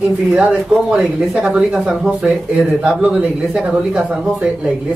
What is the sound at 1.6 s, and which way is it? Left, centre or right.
A man's voice, centre.